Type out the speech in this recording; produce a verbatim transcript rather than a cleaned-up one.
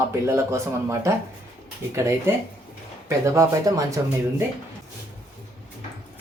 పిల్లల కోసం అనమాట. ఇక్కడైతే పెద్ద పాప అయితే మంచం మీద ఉంది.